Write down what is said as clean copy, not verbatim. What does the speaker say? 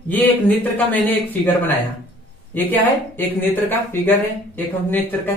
ये एक नेत्र का मैंने एक फिगर बनाया, ये क्या है, एक नेत्र का फिगर है, एक नेत्र का।